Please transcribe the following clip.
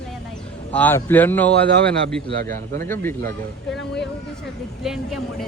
આ પ્લેનનો અવાજ આવે ને, આ બીક લાગે આને. તને કેમ બીક લાગે? પેલા હું એવું વિચારતી, પ્લેન કેમ ઉડે?